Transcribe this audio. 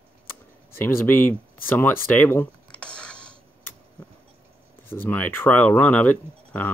Seems to be somewhat stable. This is my trial run of it.